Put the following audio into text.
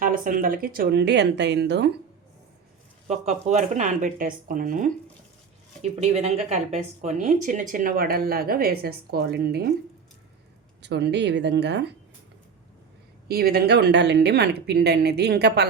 అలసందలకి చూడండి ఎంత అయిందో, ఒక కప్పు వరకు నానబెట్టేసుకున్నాను. ఇప్పుడు ఈ విధంగా కలిపేసుకొని చిన్న చిన్న వడల్లాగా వేసేసుకోవాలండి. చూడండి ఈ విధంగా ఉండాలండి మనకి పిండి అనేది. ఇంకా.